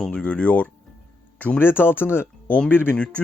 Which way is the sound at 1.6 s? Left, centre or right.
Left.